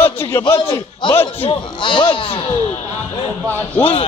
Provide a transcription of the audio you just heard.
Baci ga, baci, baci, baci.